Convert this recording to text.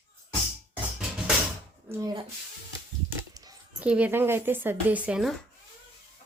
ఈ విధంగా అయితే సర్దేశాను.